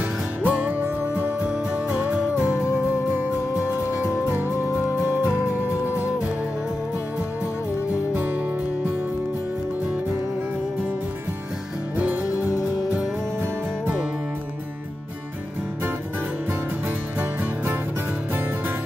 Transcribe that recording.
(no speech)